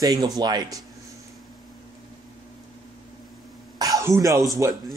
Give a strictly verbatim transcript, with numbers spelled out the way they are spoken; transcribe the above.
thing of like, who knows what,